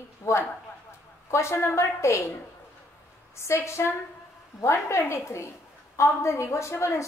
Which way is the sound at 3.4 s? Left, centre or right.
Left.